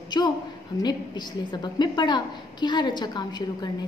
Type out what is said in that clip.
बच्चों, हमने पिछले सबक में पढ़ा कि हर अच्छा काम शुरू करने।